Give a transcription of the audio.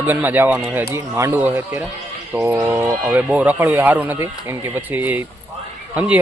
લગ્નમાં જવાનું છે, હજી માંડવો છે અત્યારે. તો હવે બહુ રખડવું એ સારું નથી, કેમ કે પછી સમજી.